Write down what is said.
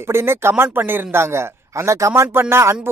அப்படின்னு கமெண்ட் பண்ணியிருந்தாங்க. அந்த கமெண்ட் பண்ண அன்பு.